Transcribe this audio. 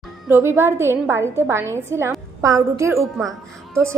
রবিবার দিন বাড়িতে বানিয়েছিলাম পাউরুটির উপমা। তো।